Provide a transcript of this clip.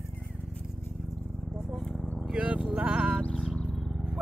Good lad.